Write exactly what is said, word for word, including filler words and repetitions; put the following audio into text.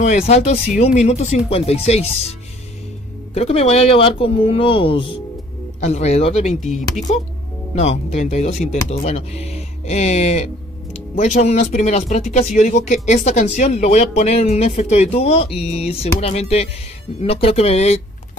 Nueve saltos y un minuto cincuenta y seis. Creo que me voy a llevar como unos alrededor de veinte y pico. No, treinta y dos intentos. Bueno, eh, voy a echar unas primeras prácticas y yo digo que esta canción lo voy a poner en un efecto de tubo y seguramente no creo que me dé.